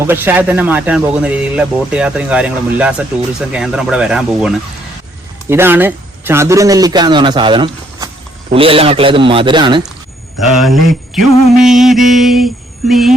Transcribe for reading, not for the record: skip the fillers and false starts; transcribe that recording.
മുഖച്ഛായ തന്നെ മാറ്റാൻ പോകുന്ന രീതിയിലുള്ള ബോട്ട് യാത്രയും കാര്യങ്ങളും ഉല്ലാസ ടൂറിസം കേന്ദ്രം ഇവിടെ വരാൻ പോവുകയാണ്. ഇതാണ് ചതുരനെല്ലിക്ക എന്ന് പറഞ്ഞ സാധനം. പുളിയല്ല മക്കളെ, ഇത് മധുരാണ്. തലയ്ക്കുമീതെ നീ.